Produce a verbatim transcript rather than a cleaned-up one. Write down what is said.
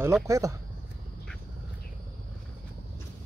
Lốc hết rồi.